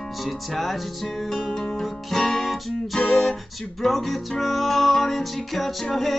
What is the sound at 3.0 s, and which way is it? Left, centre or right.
Music, centre.